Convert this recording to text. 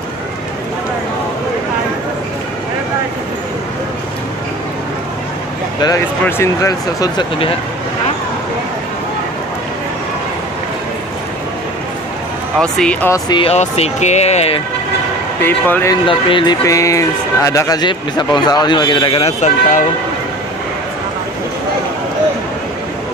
Dalang Sports Central sa sud sa tabiha. OC, OC, OC, K. People in the Philippines. Ada ka jeep, bisa pa sa ako makita na sa tao.